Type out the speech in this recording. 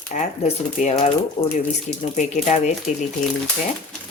આ 10 રૂપિયાવાળું Oreo બિસ્કિટનું packet આવે તે લીધેલું છે.